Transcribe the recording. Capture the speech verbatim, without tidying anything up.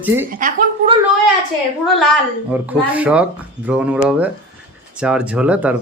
এখন পুরো লোয়ে আছে, পুরো লাল। ওর খুব শখ ড্রোন উড়াবে, চার্জ হলে তার।